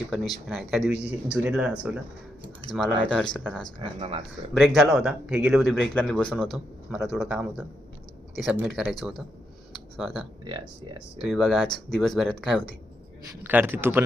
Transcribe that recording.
Punishment आहे. त्या दिवशी जुनेरला नाचवलं, आज मला नाही तर हर्षलला नाचवलं. ब्रेक झाला होता, हे गेले होते ब्रेकला, मी बसून होतो. मला थोडं काम होतं, ते सबमिट करायचं होतं. सो आता तुम्ही बघा आज दिवसभरात काय होते. कार्तिक, तू पण.